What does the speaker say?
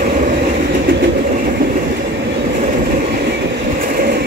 (no speech)